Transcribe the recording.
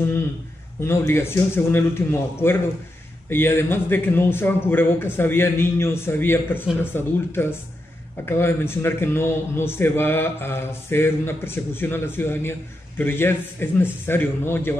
Una obligación según el último acuerdo. Y además de que no usaban cubrebocas, había niños, había personas adultas. Acaba de mencionar que no se va a hacer una persecución a la ciudadanía, pero ya es necesario, ¿no? Llevar.